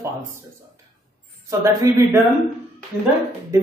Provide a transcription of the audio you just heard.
False result. So that will be done in the.